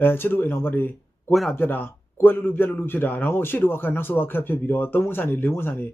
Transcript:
ချစ်သူအိမ်ထောင်ဖက်တွေကွဲတာပြတ်တာကွဲလူလူပြက်လူလူဖြစ်တာဒါမှမဟုတ်ရှေ့တိုးအခက်နောက်ဆုတ်အခက်ဖြစ်ပြီးတော့သုံးပွင့်ဆိုင်တွေလေးပွင့်ဆိုင်တွေ။